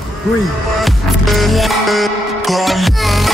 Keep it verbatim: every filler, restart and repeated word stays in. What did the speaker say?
Three.